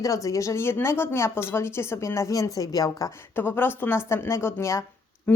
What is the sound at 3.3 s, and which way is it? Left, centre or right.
Speech, left.